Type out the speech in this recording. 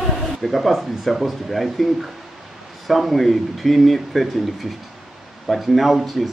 The capacity is supposed to be, I think, somewhere between 30 and 50, but now it is.